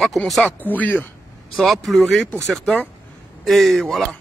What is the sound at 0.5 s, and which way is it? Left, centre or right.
Speech, left.